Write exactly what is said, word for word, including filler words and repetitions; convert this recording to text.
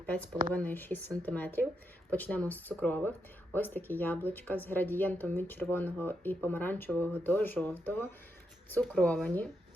п'ять з половиною-шість сантиметрів. Почнемо з цукрових. Ось такі яблучка з градієнтом від червоного і помаранчевого до жовтого. Цукровані.